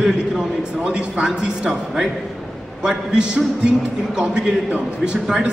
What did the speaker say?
Economics and all these fancy stuff, right? But we shouldn't think in complicated terms. We should try to